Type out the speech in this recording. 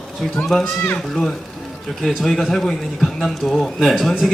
저희 동방신기는 물론 이렇게 저희가 살고 있는 이 강남도 네. 전 세계.